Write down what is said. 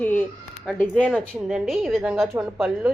Design వచ్చిందండి. ఈ విధంగా చూడండి, పళ్ళు.